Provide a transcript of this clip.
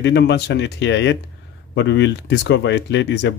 Didn't mention it here yet, but we will discover it later. Is a